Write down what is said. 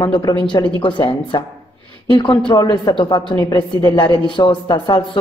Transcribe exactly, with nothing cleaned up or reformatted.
Comando Provinciale di Cosenza. Il controllo è stato fatto nei pressi dell'area di sosta Salso.